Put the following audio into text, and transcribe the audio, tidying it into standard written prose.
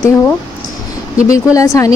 हो। ये बिल्कुल आसानी।